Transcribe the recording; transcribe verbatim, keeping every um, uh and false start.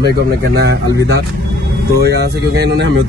भाई को हमने कहना है अलविदा। तो यहाँ से क्योंकि इन्होंने हमें।